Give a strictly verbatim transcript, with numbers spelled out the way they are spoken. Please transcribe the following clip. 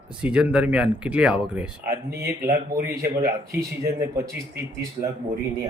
Season દરમિયાન કેટલી આવક રહેશે? આજની એક લાખ બોરી છે, પણ આખી સિઝનને પચીસથી ત્રીસ લાખ બોરીની.